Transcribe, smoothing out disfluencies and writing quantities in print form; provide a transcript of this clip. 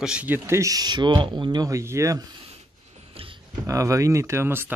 Також є те, що у нього є аварійний термостат.